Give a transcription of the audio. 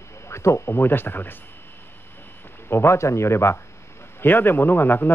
ふと思い出したからです。おばあちゃんによれば、部屋で物がなくな